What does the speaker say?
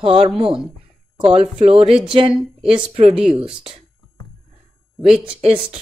Hormone called florigen is produced, which is